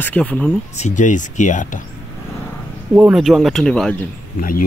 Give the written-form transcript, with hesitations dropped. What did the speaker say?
Sikia fununu? Sijaisikia hata. Wewe unajuanga tu ni virgin. Najua.